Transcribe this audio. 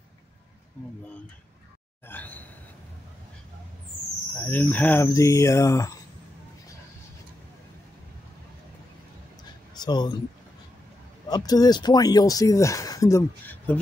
Hold on. I didn't have the so up to this point you'll see the